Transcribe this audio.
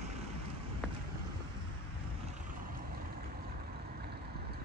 (no speech)